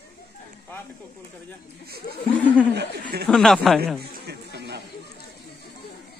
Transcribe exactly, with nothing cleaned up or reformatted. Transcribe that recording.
ᱱᱟᱯᱟᱭ।